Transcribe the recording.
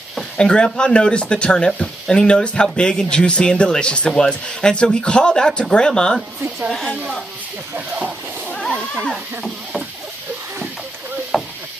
And Grandpa noticed the turnip, and he noticed how big and juicy and delicious it was. And so he called out to Grandma.